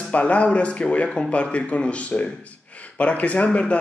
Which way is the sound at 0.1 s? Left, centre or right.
Left.